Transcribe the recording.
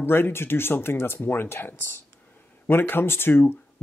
Ready to do something that's more intense. When it comes to